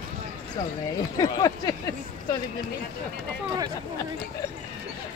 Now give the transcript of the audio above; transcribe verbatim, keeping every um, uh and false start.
Sorry. Just stood in the middle.